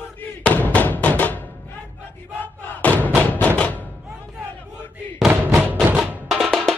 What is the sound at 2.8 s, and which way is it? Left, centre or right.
Music, centre.